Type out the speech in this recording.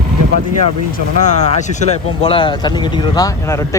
இங்கே பார்த்தீங்க அப்படின்னு சொன்னோன்னா ஆஸ் யூஸ்வலாக எப்பவும் போல் தண்ணி கட்டிக்கிறது தான். ஏன்னா ரெட்டை.